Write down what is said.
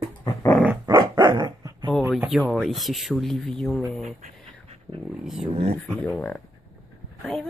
Oh ja, is je zo'n lieve jongen. Oh, is zo'n lieve jongen.